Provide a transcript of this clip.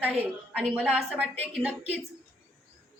आहे आणि मला असं वाटते की नक्कीच.